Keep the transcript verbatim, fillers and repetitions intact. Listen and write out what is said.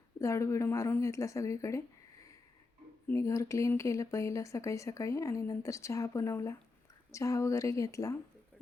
झाडू बिडू मारून घेतला सगळीकडे आणि घर क्लीन केलं पहिलं सकाळी सकाळी आणि नंतर चहा बनवला, चहा वगैरे घेतला.